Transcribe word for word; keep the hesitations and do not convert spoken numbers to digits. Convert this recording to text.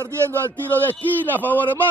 Perdiendo al tiro de esquina a favor.